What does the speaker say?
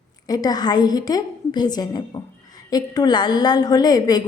এটা হাই হিটে ভেজে নেব। একটু লাল লাল হলে বেগুন।